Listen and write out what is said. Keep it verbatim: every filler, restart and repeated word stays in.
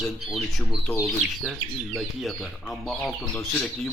on üç yumurta olur işte. İlla ki yatar. Ama altından sürekli yumurta.